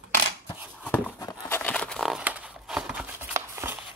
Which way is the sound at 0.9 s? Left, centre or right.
Centre.